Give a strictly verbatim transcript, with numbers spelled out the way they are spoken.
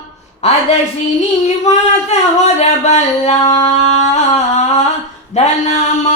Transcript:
ಅದ ಶ್ರೀನಿವಾಸ ಹೊರಬಲ್ಲ ಧನ.